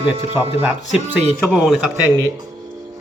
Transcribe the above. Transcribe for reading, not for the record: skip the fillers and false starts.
11 12 13 14 ชั่วโมงเลยครับแท่งนี้